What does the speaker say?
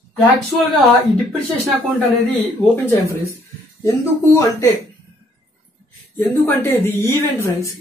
Actual గా ఈ depreciation account అనేది ఓపెన్ చేయం ఫ్రెండ్స్. ఎందుకంటే ఇది ఈవెంట్ ఫ్రెండ్స్.